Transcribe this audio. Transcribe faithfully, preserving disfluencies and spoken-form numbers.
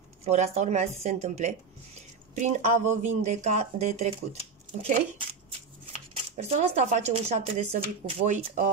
Ori asta urmează să se întâmple prin a vă vindeca de trecut. Ok? Persoana asta face un șapte de săbii cu voi.